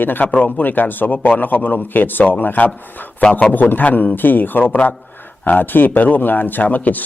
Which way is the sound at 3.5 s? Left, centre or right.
Left.